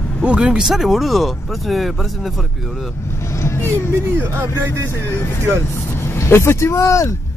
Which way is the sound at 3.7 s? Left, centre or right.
Right.